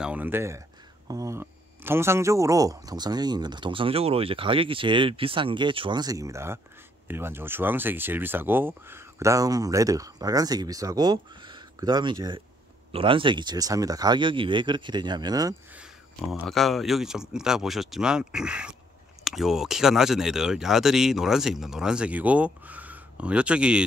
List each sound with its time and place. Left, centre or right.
0.0 s speech: centre
16.2 s speech: centre